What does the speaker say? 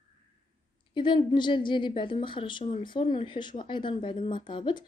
إذا الدنجال ديالي بعد ما خرجته من الفرن والحشوه أيضا بعد ما طابت.